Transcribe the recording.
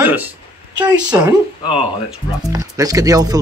This. Jason! Oh, that's rough. Let's get the old filter.